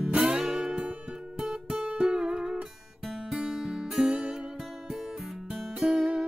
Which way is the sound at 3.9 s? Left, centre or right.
Right.